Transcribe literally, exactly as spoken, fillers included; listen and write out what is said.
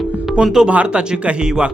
पण तो भारताचे काही.